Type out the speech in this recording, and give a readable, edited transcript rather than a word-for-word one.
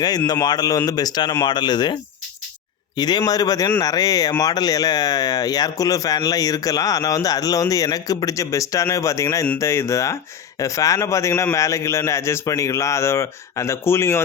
இந்த மாடல் வந்து பெஸ்ட்டான மாடல் இது. இதே மாதிரி பார்த்திங்கன்னா நிறைய model air cooler ஃபேன்லாம் இருக்கலாம். ஆனால் வந்து அதில் வந்து எனக்கு பிடிச்ச பெஸ்ட்டானது பார்த்திங்கன்னா இந்த இதுதான். ஃபேனை பார்த்திங்கன்னா மேலே கீழேன்னு அட்ஜஸ்ட் பண்ணிக்கலாம். அதை அந்த கூலிங்கை.